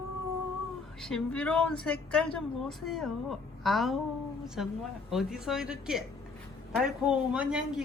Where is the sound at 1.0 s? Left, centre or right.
Centre.